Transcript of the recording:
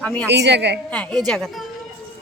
আমি এই জায়গায়? হ্যাঁ, এই জায়গাতে।